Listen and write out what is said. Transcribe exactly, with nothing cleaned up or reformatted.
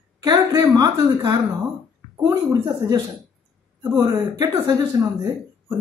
கேரக்டரே மாற்றுறதுக்கு காரணம் கூனி கொடுத்த சஜஷன். அப்போ ஒரு கெட்ட சஜஷன் வந்து ஒரு.